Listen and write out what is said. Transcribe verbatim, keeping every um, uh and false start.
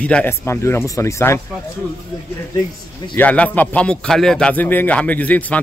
Wieder erstmal ein Döner, muss doch nicht sein. Ja, lass mal Pamukkale, da sind wir, haben wir gesehen, zwanzig.